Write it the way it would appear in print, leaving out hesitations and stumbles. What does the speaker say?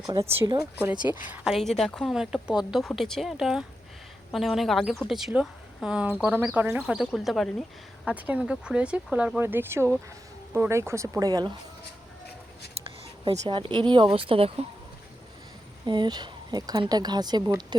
করার ছিল করেছি। আর এই যে দেখো আমার একটা পদ্ম ফুটেছে, এটা মানে অনেক আগে ফুটেছিল, গরমের কারণে হয়তো খুলতে পারিনি। আজকে আমি ওকে খুলেছি, খোলার পরে দেখছি ও পুরোটাই খসে পড়ে গেল হয়েছে। আর এরই অবস্থা দেখো, এর এখানটা ঘাসে ভর্তি।